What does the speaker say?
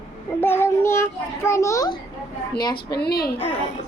Balloon নিয়ে আসবনি। নিয়ে আসবেন নি?